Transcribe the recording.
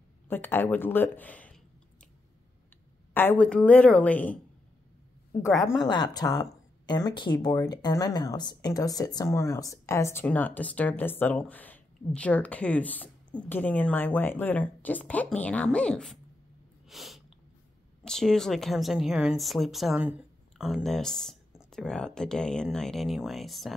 Like I would literally grab my laptop and my keyboard and my mouse and go sit somewhere else as to not disturb this little jerk who's getting in my way. Look at her. Just pet me and I'll move. She usually comes in here and sleeps on this throughout the day and night anyway, so.